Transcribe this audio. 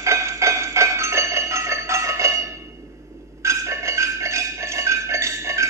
(no speech)